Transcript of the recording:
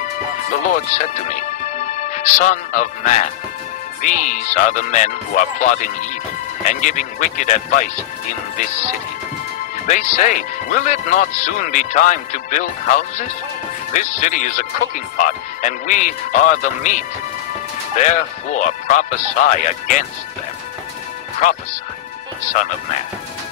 The Lord said to me, Son of man, these are the men who are plotting evil and giving wicked advice in this city. They say, Will it not soon be time to build houses? This city is a cooking pot, and we are the meat. Therefore prophesy against them. Prophesy, Son of man.